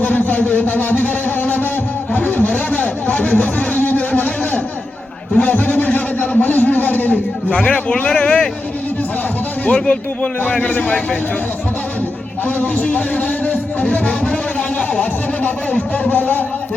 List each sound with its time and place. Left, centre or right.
0.0 s music: left
2.1 s a sound: left
7.5 s a man's voice: left
9.6 s speech: left
12.5 s speech: left
16.0 s speech: left